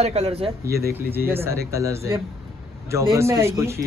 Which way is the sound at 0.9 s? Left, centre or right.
Centre.